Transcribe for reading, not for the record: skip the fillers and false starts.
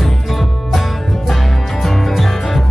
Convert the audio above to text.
(no speech)